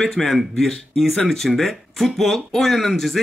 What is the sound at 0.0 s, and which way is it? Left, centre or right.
A man's voice, centre.